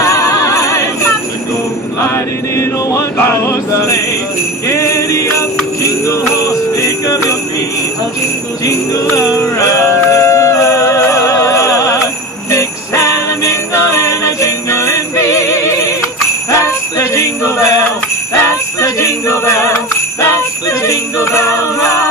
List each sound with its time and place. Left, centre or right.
0.0 s jingle bell: left
2.1 s music: left
4.6 s jingle bell: left
9.4 s jingle bell: left